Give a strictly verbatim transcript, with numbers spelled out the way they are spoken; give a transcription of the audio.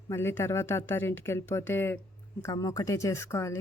మళ్ళీ తర్వాత అత్తారింటికి వెళ్ళిపోతే ఇంకా అమ్మ ఒకటే చేసుకోవాలి.